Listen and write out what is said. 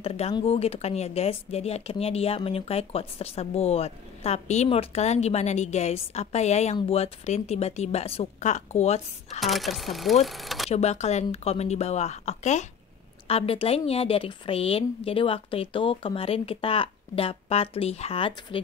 Terganggu gitu kan ya guys. Jadi akhirnya dia menyukai quotes tersebut. Tapi menurut kalian gimana nih guys? Apa ya yang buat Freen tiba-tiba suka quotes hal tersebut? Coba kalian komen di bawah, oke? Update lainnya dari Freen. Jadi waktu itu kemarin kita dapat lihat Freen.